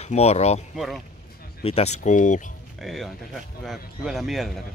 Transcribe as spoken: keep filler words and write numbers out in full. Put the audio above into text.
Moro. Moro. Mitäs kuuluu? Ei on tässä hyvä, hyvällä mielellä.